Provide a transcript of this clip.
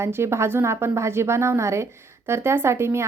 भाजून आपण भाजी बनवणार आहे. तर त्यासाठी मी